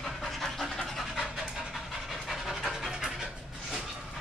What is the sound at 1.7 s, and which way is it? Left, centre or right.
Pant, centre.